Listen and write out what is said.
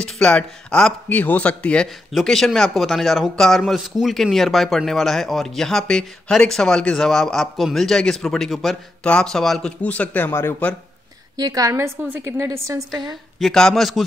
Flat आपकी हो सकती है। लोकेशन मैं आपको बताने जा रहा हूँ, कार्मल स्कूल के नियर बाय पड़ने वाला है और यहाँ पे हर एक सवाल के जवाब आपको मिल जाएगी इस प्रॉपर्टी के ऊपर। तो आप सवाल कुछ पूछ सकते हैं हमारे ऊपर। ये कार्मल स्कूल से कितने डिस्टेंस पे है? ये कार्मल स्कूल।